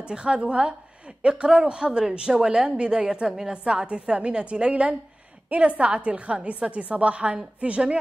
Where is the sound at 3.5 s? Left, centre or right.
Right.